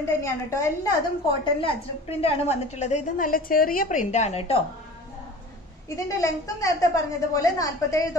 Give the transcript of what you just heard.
തന്നെയാണ് കേട്ടോ. എല്ലാതും കോട്ടണിൽ അജ്രക് പ്രിന്റ് ആണ് വന്നിട്ടുള്ളത്. ഇത് നല്ല ചെറിയ പ്രിന്റ് ആണ് കേട്ടോ. ഇതിന്റെ ലെങ്ത്തും നേരത്തെ പറഞ്ഞതുപോലെ 47.